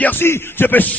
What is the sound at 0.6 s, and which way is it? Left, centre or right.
Speech, left.